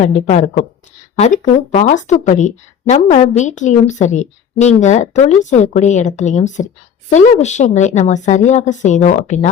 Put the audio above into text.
கண்டிப்பா இருக்கும். அதுக்கு வாஸ்துப்படி நம்ம வீட்லயும் சரி, நீங்க தொழில் செய்யக்கூடிய இடத்துலயும் சரி, சில விஷயங்களை நம்ம சரியாக செய்தோம் அப்படின்னா.